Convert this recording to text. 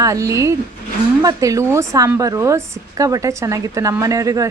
ಅಲ್ಲಿ ತುಂಬ ತೆಳು ಸಾಂಬಾರು ಸಿಕ್ಕಾಪಟ್ಟೆ ಚೆನ್ನಾಗಿತ್ತು. ನಮ್ಮ ಮನೆಯವರಿಗೂ.